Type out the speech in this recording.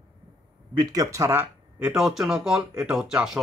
বিটক্যাপ ছাড়া। এটা হচ্ছে নকল, এটা হচ্ছে আসল।